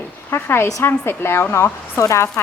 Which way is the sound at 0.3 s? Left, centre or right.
Left.